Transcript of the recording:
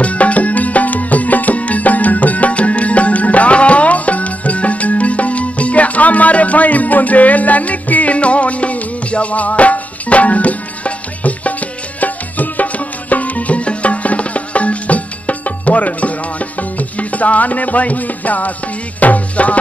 के अमर भई बुंदेलन की नोनी जवान। और रांची की शान भई झांसी की शान।